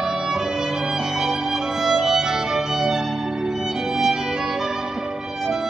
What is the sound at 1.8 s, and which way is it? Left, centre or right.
Violin, centre.